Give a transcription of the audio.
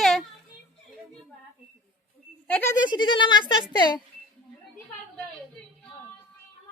এটা দিয়ে সিটি দিলাম আস্তে আস্তে।